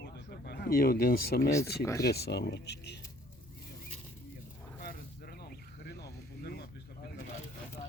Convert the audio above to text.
Є один самець і три самочки.